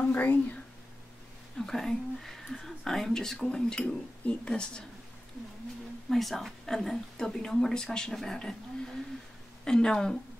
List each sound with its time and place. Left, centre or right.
0.0 s speech: left
1.7 s speech: centre
6.0 s speech: centre
9.7 s speech: centre